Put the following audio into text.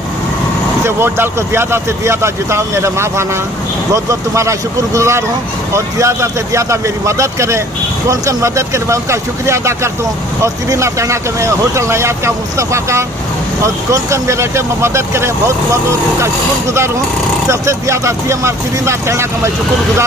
इसे वोट डाल कर ज़्यादा से ज़्यादा जिताओ मेरे माँ बहना। बहुत बहुत तुम्हारा शुक्रगुजार हूँ और ज़्यादा से ज़्यादा मेरी मदद करें, कौन कौन मदद करें मैं उनका शुक्रिया अदा करता हूँ। और श्रीनाथ अण्णा के मैं होटल नयात का, मुस्तफ़ा का और कौन कौन मेरे टाइम में मदद करें, बहुत बहुत उनका शुक्रगुजार हूँ। सबसे ज़्यादा CMR Srinath अण्णा का मैं शुक्रगुजार।